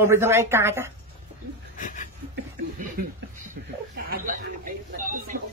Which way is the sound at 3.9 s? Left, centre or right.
Right.